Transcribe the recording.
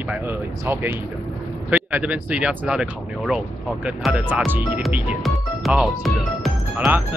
120而已，超便宜的。推荐来这边吃，一定要吃它的烤牛肉哦，跟它的炸鸡一定必点，超好吃的。好啦。那。